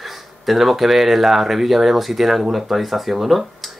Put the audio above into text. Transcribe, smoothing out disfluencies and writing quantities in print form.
Tendremos que ver en la review, ya veremos si tiene alguna actualización o no.